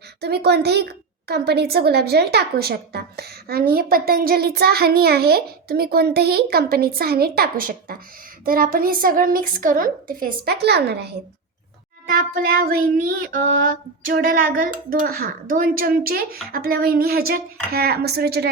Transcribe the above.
तुम्ही कोणत्याही कंपनीचं गुलाबजल टाकू शकता. आणि हे पतंजलीचा हनी आहे, तुम्ही कोणत्याही कंपनीचा हनी टाकू शकता. तर आपण हे सगळं मिक्स करून ते फेस पॅक लावणार आहेत. आता आपल्या वहिनी जेवढं लागल 2 चमचे आपल्या वहिनी ह्याच्यात ह्या मसुराच्या.